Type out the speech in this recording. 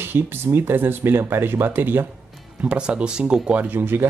Chips, 1300 mAh de bateria, um processador single core de 1 GHz.